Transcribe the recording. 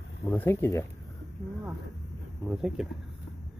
문어 새끼지? 우와. 문어 새끼다.